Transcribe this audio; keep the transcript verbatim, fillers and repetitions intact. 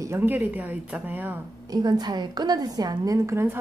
연결이 되어 있잖아요. 이건 잘 끊어지지 않는 그런